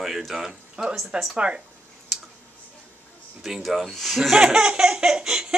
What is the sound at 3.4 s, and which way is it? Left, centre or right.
Speech, centre.